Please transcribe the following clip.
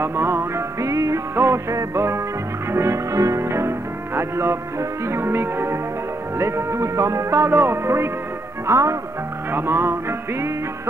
Come on, be sociable. I'd love to see you mix. Let's do some parlor tricks. Ah, come on, be